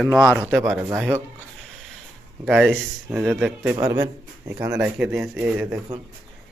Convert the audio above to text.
নর হতে পারে। যাই হোক গাইস, এই যে দেখতে পারবেন এখানে রেখে দিয়েছি। এই যে দেখুন।